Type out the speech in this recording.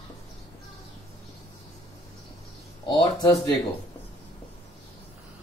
और थर्सडे को।